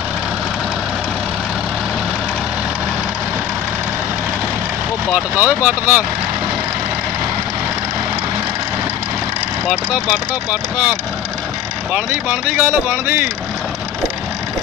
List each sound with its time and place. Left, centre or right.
5.1 s speech: centre
10.5 s speech: centre
12.1 s speech: right